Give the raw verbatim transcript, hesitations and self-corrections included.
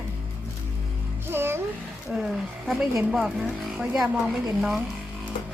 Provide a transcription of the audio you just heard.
เห็น เออ ถ้าไม่เห็นบอกนะ เพราะย่ามองไม่เห็นน้อง